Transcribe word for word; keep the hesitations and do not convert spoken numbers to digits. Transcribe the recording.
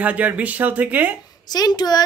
হাজার বিশ সাল থেকে Since.